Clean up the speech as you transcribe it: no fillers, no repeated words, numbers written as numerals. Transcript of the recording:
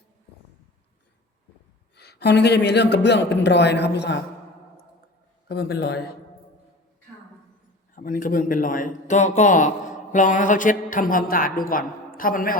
ห้องนี้ก็จะมีเรื่องกระเบื้องเป็นรอยนะครับลูกค้า กระเบื้องเป็นรอย ค่ะ ครับอันนี้กระเบื้องเป็นรอยก็ ลองให้เขาเช็ดทำความสะอาดดูก่อน ถ้ามันไม่ออก